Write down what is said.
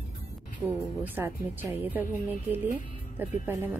को वो साथ में चाहिए था घूमने के लिए। तभी पहले हम।